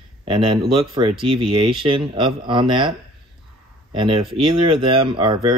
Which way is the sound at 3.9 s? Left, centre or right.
Centre.